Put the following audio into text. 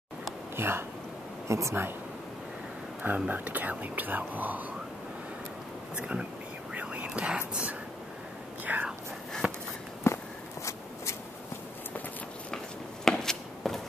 Yeah, it's night. I'm about to cat leap to that wall. It's gonna be really intense. Yeah.